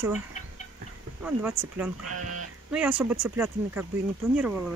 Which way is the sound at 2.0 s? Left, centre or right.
Right.